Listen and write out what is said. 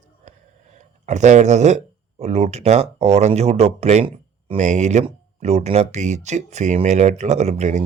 അടുത്ത വരുന്നത് ലൂട്ടിന orange hood opaline മെയിലും ലൂട്ടിന പീച്ച് ഫീമെയിലായിട്ടുള്ള ഒരു ബ്രീഡിങ്.